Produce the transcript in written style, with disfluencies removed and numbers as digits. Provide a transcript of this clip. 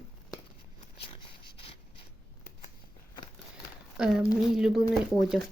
Мій любимий одяг.